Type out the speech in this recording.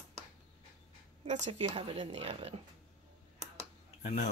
That's if you have it in the oven. I know.